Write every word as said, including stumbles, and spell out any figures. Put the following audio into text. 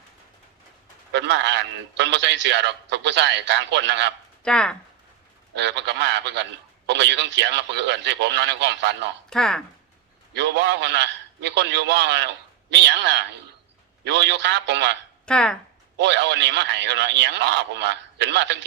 เพิ่นมาอ่านเพิ่นบ่ใส่เสื้อดอกเพิ่นผู้ชายกลางคนนะครับ จ้า เออเพิ่นก็มาเพิ่นก็ผมก็อยู่เทั้งเถียงเนาะเพิ่นก็เอิ้นใส่ผมเนาะในความฝันเนาะ ค่ะ อยู่บ่เพิ่นน่ะมีคนอยู่บ่เพิ่นน่ะมีหยังน่ะ อยู่อยู่ครับผมว่า ค่ะ โอ้ยเอาอันนี้มาให้เพิ่นว่าอิหยังเนาะผมว่าขึ้นมาทั้ง